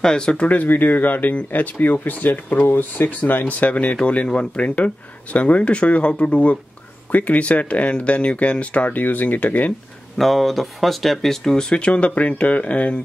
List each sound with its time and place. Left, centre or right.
0.0 s speech: centre
0.5 s speech: left
10.1 s speech: centre; by 13.0 s left